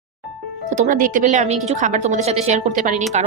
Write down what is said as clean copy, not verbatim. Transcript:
তো তোমরা দেখতে পেলে আমি কিছু খাবার তোমাদের সাথে শেয়ার করতে পারিনি, কারণ।